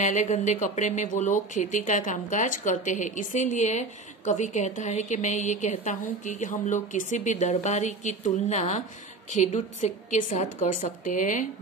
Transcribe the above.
मैले गंदे कपड़े में वो लोग खेती का कामकाज करते हैं। इसीलिए कवि कहता है कि मैं ये कहता हूँ कि हम लोग किसी भी दरबारी की तुलना खेडूत के साथ कर सकते हैं।